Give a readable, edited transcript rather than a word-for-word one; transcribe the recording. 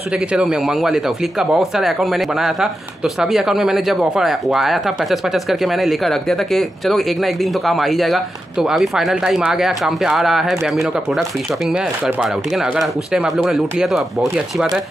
सोचा कि चलो मैं मंगवा लेता हूँ। फ्लिक का बहुत सारा अकाउंट मैंने बनाया था, तो सभी अकाउंट में मैंने जब ऑफर आया था 50-50 करके मैंने लेकर रख दिया था कि चलो एक ना एक दिन तो काम आ ही जाएगा। तो अभी फाइनल टाइम आ गया, काम पे आ रहा है। बैम्बिनो का product free shopping में कर पा रहा हूँ, ठीक है ना। अगर उस टाइम आप लोगों ने लूट लिया तो बहुत ही अच्छी बात है।